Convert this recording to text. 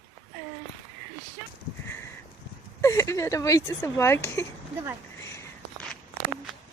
Вера боится собаки. Давай.